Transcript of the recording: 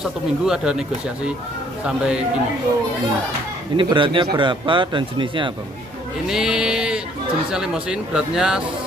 Satu minggu ada negosiasi sampai ini. Ini beratnya berapa dan jenisnya apa, Mas? Ini jenisnya limosin, beratnya